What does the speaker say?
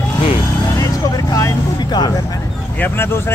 मैंने इसको फिर कहा, इनको भी कहा फिर मैंने। ये अपना दूसरा।